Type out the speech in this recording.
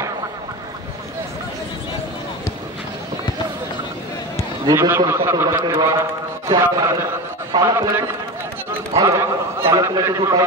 जी बिल्कुल, शत्रुघ्न के द्वारा पहला प्लेट, हेलो, पहला प्लेट।